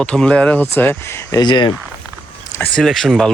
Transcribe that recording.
প্রথম লেয়ারে হচ্ছে এই যে সিলেকশন বালু।